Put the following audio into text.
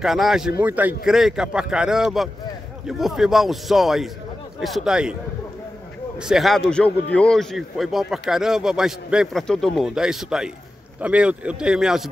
Sacanagem, muita encrenca pra caramba. E eu vou filmar um sol aí. Isso daí. Encerrado o jogo de hoje, foi bom pra caramba, mas bem pra todo mundo. É isso daí. Também eu tenho minhas.